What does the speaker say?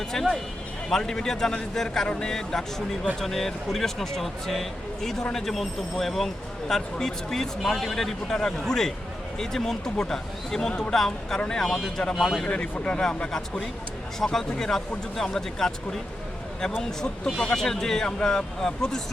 Multimedia জার্নালিস্টদের কারণে ডাকসু নির্বাচনের পরিবেশ নষ্ট হচ্ছে, এই ধরনের যে মন্তব্য এবং তার pitch pitch multimedia রিপোর্টাররা ঘুরে এই যে মন্তব্যটা, এই মন্তব্যটা কারণে আমাদের যারা মাল্টিমিডিয়া রিপোর্টাররা আমরা কাজ করি, সকাল থেকে রাত পর্যন্ত আমরা যে কাজ করি এবং সত্য প্রকাশের যে আমরা প্রতিশ্রুতি।